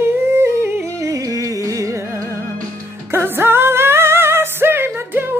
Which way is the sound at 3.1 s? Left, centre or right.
Right.